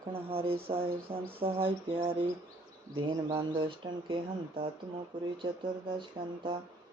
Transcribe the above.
राखनहारे, साहिब संत सहाय प्यारे। दीन बंधु दुष्टन के हंता, तुम हो पुरी चतुर्दश कंता।